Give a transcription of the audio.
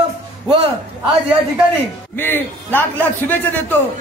व आज या ठिकाणी मी लाख लाख शुभेच्छा देतो.